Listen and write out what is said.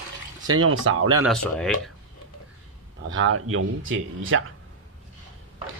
先用少量的水把它溶解一下。